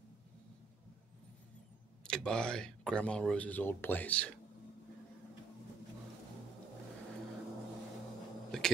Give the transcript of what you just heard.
Goodbye, Grandma Rose's old place. The